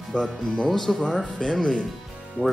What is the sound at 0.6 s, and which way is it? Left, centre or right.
Speech, centre.